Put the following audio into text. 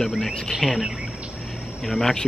7X Canon. And I'm actually